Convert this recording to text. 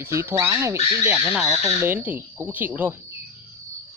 Trí thoáng hay vị trí đẹp thế nào nó không đến thì cũng chịu thôi.